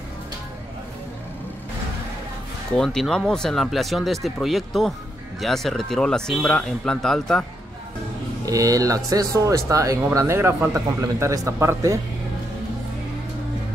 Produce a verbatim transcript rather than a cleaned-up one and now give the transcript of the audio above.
Continuamos en la ampliación de este proyecto. Ya se retiró la cimbra en planta alta. El acceso está en obra negra, falta complementar esta parte.